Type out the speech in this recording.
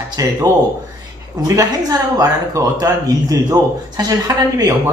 자체도 우리가 행사라고 말하는 그 어떠한 일들도 사실 하나님의 영광.